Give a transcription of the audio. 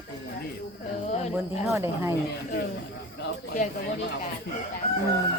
บุญที่เฮาได้ให้ เออ เที่ยก็บริจาคคือกัน อืม